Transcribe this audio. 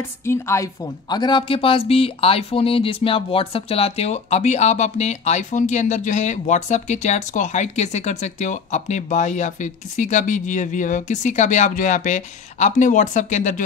इन iPhone. अगर आपके पास भी आईफोन है जिसमें आप व्हाट्सअप चलाते हो, अभी आप अपने आईफोन के अंदर जो है व्हाट्सअप के चैट्स को हाइड कैसे कर सकते हो अपने भाई या फिर किसी का भी GF किसी का भी आप जो है यहाँ पे अपने व्हाट्सअप के अंदर जो।